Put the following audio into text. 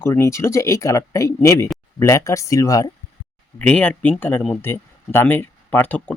করে নিয়েছিল যে এই কালারটাই নেবে। ব্ল্যাক আর সিলভার, গ্রে আর পিঙ্ক কালারের মধ্যে দামের পার্থক্য।